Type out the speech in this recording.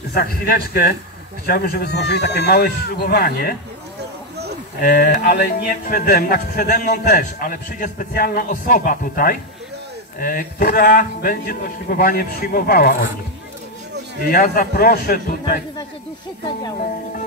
Za chwileczkę chciałbym, żeby złożyli takie małe ślubowanie, ale nie przede mną, znaczy przede mną też, ale przyjdzie specjalna osoba tutaj, która będzie to ślubowanie przyjmowała od nich. Ja zaproszę tutaj. Nazywa się Duszyca Działowiec.